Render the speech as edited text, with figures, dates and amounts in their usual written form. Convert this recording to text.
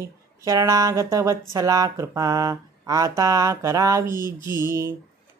शरणागत वत्सला कृपा आता करावी जी.